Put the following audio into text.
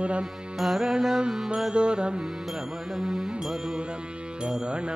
हरणं मधुरं रमणं मधुरं करणं।